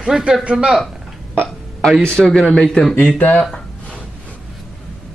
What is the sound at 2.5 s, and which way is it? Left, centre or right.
Speech, centre.